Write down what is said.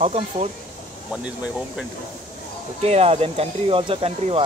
How come 4? One is my home country. Okay, then country also country.